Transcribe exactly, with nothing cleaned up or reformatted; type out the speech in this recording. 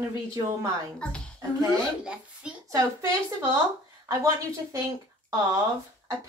To read your mind. Okay. Okay. Ooh, let's see. So first of all, I want you to think of a